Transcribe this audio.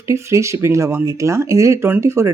Free ஷிப்பிங்கில் வாங்கிக்கலாம். இதுலேயே 24.